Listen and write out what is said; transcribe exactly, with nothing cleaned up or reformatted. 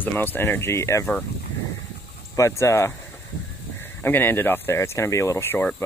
The most energy ever. But uh, I'm gonna end it off there. It's gonna be a little short, but.